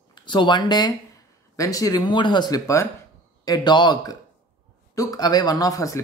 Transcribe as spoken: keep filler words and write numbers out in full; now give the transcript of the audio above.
So one day when she removed her slipper, a dog took away one of her slippers.